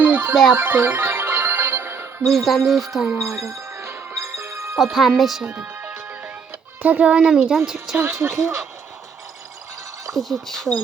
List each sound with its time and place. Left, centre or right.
0.0 s music: right
2.3 s speech: centre
3.2 s music: right
4.8 s speech: centre
6.8 s speech: right
8.2 s speech: right
10.1 s speech: centre